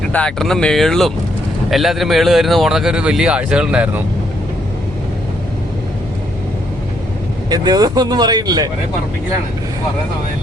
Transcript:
ട്രാക്ടറിന്റെ മേളിലും എല്ലാത്തിനും മേളിൽ വരുന്ന പോണതൊക്കെ ഒരു വലിയ കാഴ്ചകളുണ്ടായിരുന്നു. എന്ത് ഒന്നും പറയില്ലേ? പറപ്പിക്കലാണ്. പറയാൻ സമയമില്ല.